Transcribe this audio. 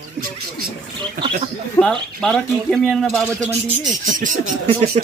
Para kikiam yan na nababad sa mantika eh.